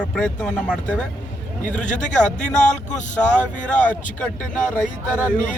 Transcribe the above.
ಪ್ರಯತ್ನವನ್ನು ಮಾಡ್ತೇವೆ. ಇದ್ರ ಜೊತೆಗೆ 14,000 ಅಚ್ಚುಕಟ್ಟಿನ ರೈತರ ನೀರು.